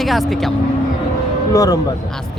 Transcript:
থেকে আজকে কেমন? নরম বাজার। আজকে।